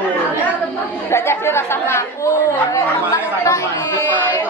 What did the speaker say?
Berarti ada rasa mlaku.